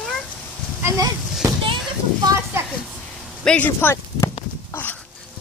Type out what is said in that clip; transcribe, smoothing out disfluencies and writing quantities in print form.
And then stand there for 5 seconds. Major punt. Oh.